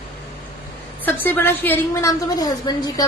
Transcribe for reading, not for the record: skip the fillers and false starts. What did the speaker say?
सबसे बड़ा शेयरिंग में नाम तो मेरे हस्बैंड जी का।